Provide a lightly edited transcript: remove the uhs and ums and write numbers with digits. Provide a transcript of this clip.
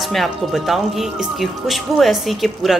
मैं आपको बताऊंगी। इसकी खुशबू ऐसी कि पूरा।